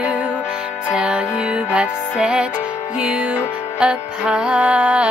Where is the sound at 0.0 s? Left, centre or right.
Right.